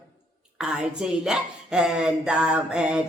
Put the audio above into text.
ആഴ്ചയിൽ എന്താ